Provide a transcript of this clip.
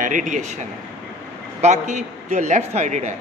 Radiation है। बाकी जो लेफ्ट साइडेड है।